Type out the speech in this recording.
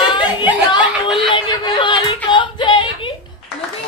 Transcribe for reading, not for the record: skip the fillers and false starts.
ये नाम भूलने की बीमारी कब जाएगी?